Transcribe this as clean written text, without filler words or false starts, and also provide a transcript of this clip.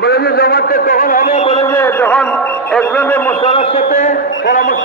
বলে যে জমাতটা কখন হবে? বলে যে যখন একজনের মশওয়ারার সাথে পরামর্শ।